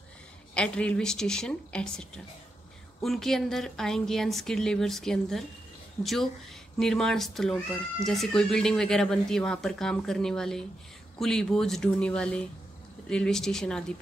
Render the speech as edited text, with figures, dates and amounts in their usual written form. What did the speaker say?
at railway station etcetera. उनके अंदर आएंगे अनस्किल्ड लेबर्स के अंदर जो निर्माण स्थलों पर, जैसे कोई बिल्डिंग वगैरह बनती है वहाँ पर काम करने वाले, कुली बोझ ढोने वाले, रेलवे स्टेशन आदि।